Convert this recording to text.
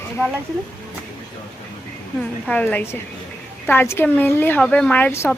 ভালো লাগছে না? ভালো লাগছে। তো আজকে মেনলি হবে মায়ের সব।